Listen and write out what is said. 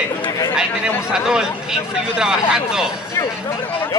Ahí tenemos a todo el Team Feliu trabajando.